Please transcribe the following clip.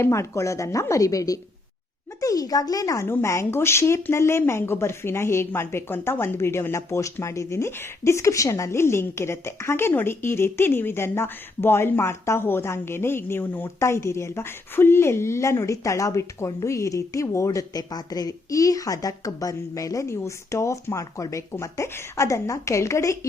ಮಾಡ್ಕೊಳ್ಳೋದನ್ನು ಮರಿಬೇಡಿ. ಮತ್ತು ಈಗಾಗಲೇ ನಾನು ಮ್ಯಾಂಗೋ ಶೇಪ್ನಲ್ಲೇ ಮ್ಯಾಂಗೋ ಬರ್ಫಿನ ಹೇಗೆ ಮಾಡಬೇಕು ಅಂತ ಒಂದು ವಿಡಿಯೋವನ್ನು ಪೋಸ್ಟ್ ಮಾಡಿದ್ದೀನಿ. ಡಿಸ್ಕ್ರಿಪ್ಷನಲ್ಲಿ ಲಿಂಕ್ ಇರುತ್ತೆ. ಹಾಗೆ ನೋಡಿ, ಈ ರೀತಿ ನೀವು ಇದನ್ನು ಬಾಯ್ಲ್ ಮಾಡ್ತಾ ಹೋದಂಗೆ ಈಗ ನೀವು ನೋಡ್ತಾ ಇದ್ದೀರಿ ಅಲ್ವಾ, ಫುಲ್ ಎಲ್ಲ ನೋಡಿ ತಳ ಬಿಟ್ಕೊಂಡು ಈ ರೀತಿ ಓಡುತ್ತೆ ಪಾತ್ರೆ. ಈ ಹದಕ್ಕೆ ಬಂದ ಮೇಲೆ ನೀವು ಸ್ಟವ್ ಮಾಡ್ಕೊಳ್ಬೇಕು. ಮತ್ತು ಅದನ್ನು ಕೆಳಗಡೆ.